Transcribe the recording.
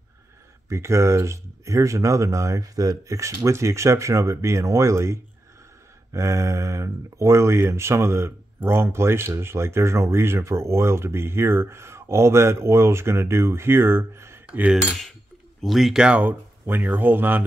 Because here's another knife that, with the exception of it being oily, and oily in some of the wrong places, like there's no reason for oil to be here. All that oil is going to do here is leak out when you're holding on to